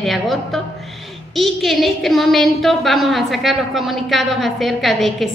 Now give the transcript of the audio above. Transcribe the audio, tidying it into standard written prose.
De agosto, y que en este momento vamos a sacar los comunicados acerca de que